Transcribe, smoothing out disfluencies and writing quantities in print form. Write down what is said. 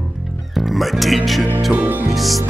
My teacher told me.